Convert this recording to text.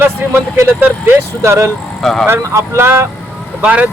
श्रीमंत केलं तर देश सुधारल. हा, हा. कारण आपला भारत.